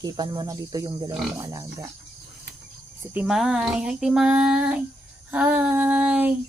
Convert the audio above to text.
Kipan muna dito yung dalawa kong alaga. Si Timay. Hi, Timay! Hi!